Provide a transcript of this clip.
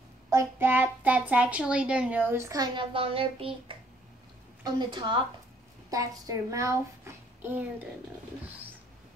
Like that. That's actually their nose kind of on their beak. On the top. That's their mouth and their nose.